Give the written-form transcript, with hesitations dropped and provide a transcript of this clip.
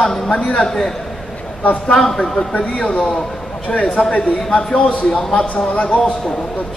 In maniera che la stampa in quel periodo, cioè sapete, i mafiosi ammazzano ad agosto quando